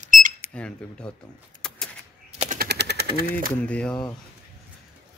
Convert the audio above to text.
Hand पे बिठाता हूँ। ओए गंदिया।